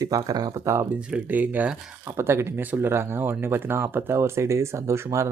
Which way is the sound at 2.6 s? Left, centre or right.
Right.